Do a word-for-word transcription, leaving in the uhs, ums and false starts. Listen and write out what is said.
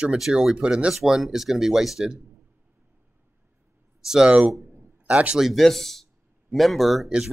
Material we put in this one is gonna be wasted. So actually this member is